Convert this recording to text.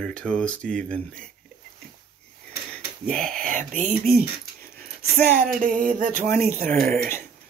Toast even. Yeah, baby. Saturday the 23rd.